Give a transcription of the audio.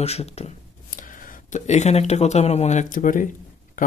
সূত্র। তো এখানে একটা কথা আমরা মনে রাখতে পারি।